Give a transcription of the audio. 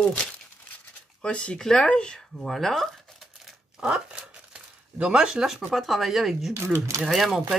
Recyclage, voilà. Hop. Dommage, là, je peux pas travailler avec du bleu. Mais rien m'empêche.